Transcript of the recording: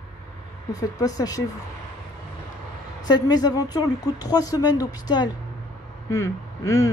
Ne faites pas ça chez vous. Cette mésaventure lui coûte 3 semaines d'hôpital.